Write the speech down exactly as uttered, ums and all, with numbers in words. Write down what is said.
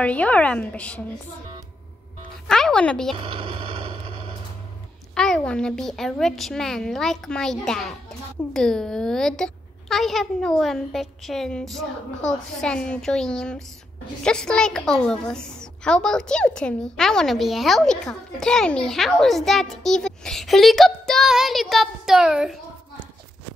Are your ambitions? I wanna be I wanna be a rich man like my dad. Good. I have no ambitions, hopes and dreams. Just like all of us. How about you, Timmy? I wanna be a helicopter. Timmy, how is that even? Helicopter, helicopter!